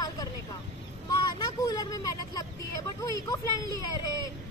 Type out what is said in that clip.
करने का। माना कूलर में मेहनत लगती है, बट वो इको फ्रेंडली है रे।